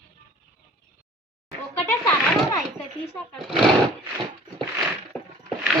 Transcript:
ఒక్కటే సారా ఇక్కడ తీసి అక్కడ.